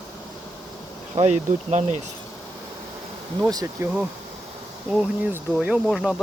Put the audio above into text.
Хай йдуть на низ. Носять його у гніздо. Його можна.